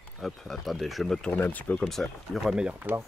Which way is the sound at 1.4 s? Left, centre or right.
Left.